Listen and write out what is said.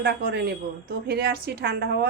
করে নেব। তো ফিরে আসছি ঠান্ডা হওয়ার।